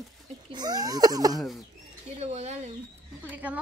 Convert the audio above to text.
Aquí lo voy a darle.